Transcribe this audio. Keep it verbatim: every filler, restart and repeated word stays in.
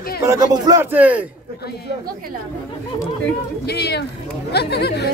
Para camuflarse. Cógela. Yeah.